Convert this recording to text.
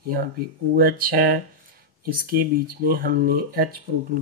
यहाँ पे OH है, इसके बीच में हमने H proton.